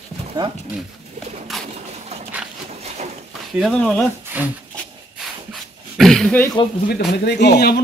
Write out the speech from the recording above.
Ha? 3000 no la? Ini ko, kudu kita, ini ko.